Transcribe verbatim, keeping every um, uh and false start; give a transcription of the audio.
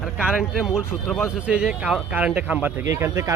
আর কারেন্টের মূল সূত্রপাত হচ্ছে যে কারেন্টের খাম্বা থেকে, এখান থেকে।